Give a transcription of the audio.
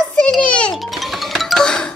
Seni.